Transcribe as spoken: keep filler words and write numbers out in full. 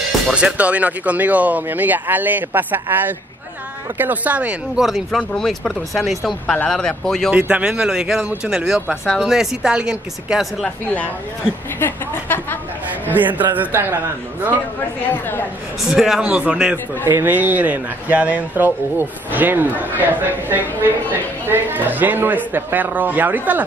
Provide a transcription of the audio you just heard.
Por cierto, vino aquí conmigo mi amiga Ale. ¿Qué pasa, Al? Hola. Porque lo saben, un gordinflón, por muy experto que sea, necesita un paladar de apoyo. Y también me lo dijeron mucho en el video pasado. Pues necesita alguien que se quede a hacer la fila mientras está grabando, ¿no? cien por ciento. Seamos honestos. Y miren, aquí adentro, uff, lleno. Lleno este perro. Y ahorita la